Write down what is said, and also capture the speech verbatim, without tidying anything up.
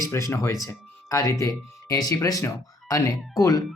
પ્રશ્નો હોય છે. આ રીતે એંશી પ્રશ્નો અને કુલ.